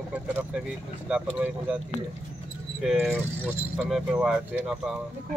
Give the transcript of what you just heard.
की तरफ से भी कुछ लापरवाही हो जाती है कि वो समय पे वो दे ना पाए।